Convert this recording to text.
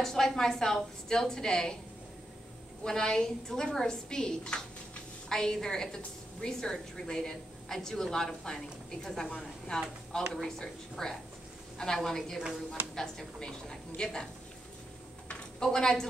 Much like myself, still today, when I deliver a speech, I either, if it's research related, I do a lot of planning because I want to have all the research correct and I want to give everyone the best information I can give them. But when I